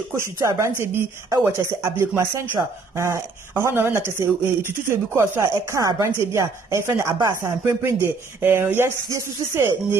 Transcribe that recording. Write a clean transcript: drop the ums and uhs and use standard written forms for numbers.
Kɔhwito aberanteɛ bi wɔ kyɛ sɛ Ablekuma Central ɛhɔ nom na kyɛ sɛ etututuo bi kɔɔ so a ɛka aberanteɛ bi a ɛyɛfrɛ no Abbas a mprempren deɛ yɛsusu sɛ ne.